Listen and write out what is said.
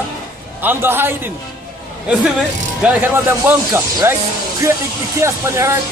And go hiding. You see me? Guys can have them bunker, right? Create the chaos on the earth.